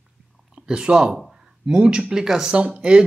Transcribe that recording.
Pessoal, multiplicação e